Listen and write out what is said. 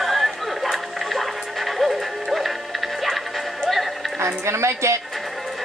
I'm gonna make it.